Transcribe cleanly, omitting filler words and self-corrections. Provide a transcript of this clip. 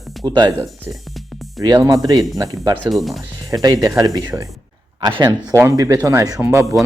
কোথায় যাচ্ছে, Real Madrid নাকি বার্সেলোনা, সেটাই দেখার বিষয়। আসেন ফর্ম বিবেচনায় সম্ভাব্য।